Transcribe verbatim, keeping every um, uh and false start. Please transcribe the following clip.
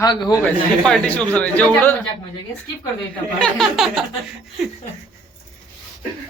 हा हो काय, ही पार्टी शुभम सर जेवढं मजाक मजाक, स्किप करतो.